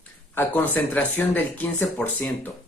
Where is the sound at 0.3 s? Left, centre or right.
Centre.